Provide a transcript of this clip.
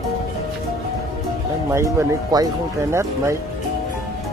Máy vừa nãy quay không thể nét mấy.